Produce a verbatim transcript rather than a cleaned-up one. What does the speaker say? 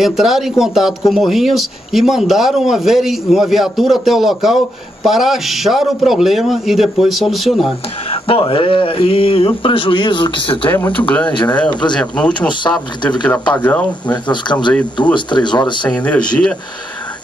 Entraram em contato com Morrinhos e mandaram uma, uma viatura até o local para achar o problema e depois solucionar. Bom, é, e o prejuízo que se tem é muito grande, né? Por exemplo, no último sábado que teve aquele apagão, né? Nós ficamos aí duas, três horas sem energia.